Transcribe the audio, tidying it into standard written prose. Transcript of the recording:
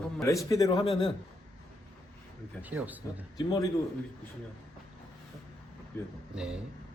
레시피대로 하면은 이렇게 필요 없습니다. 뒷머리도 여기 보시면 뒤에도. 네.